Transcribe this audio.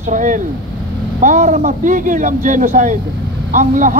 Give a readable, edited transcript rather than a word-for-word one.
Israel. Para matigil ang genocide, ang lahat.